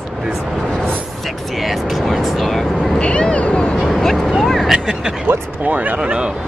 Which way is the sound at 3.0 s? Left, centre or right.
Left.